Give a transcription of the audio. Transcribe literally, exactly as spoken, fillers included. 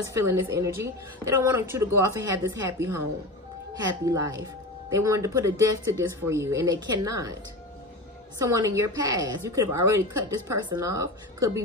Feeling this energy. They don't want you to go off and have this happy home, happy life. They wanted to put a death to this for you, and they cannot. Someone in your past. You could have already cut this person off. Could be.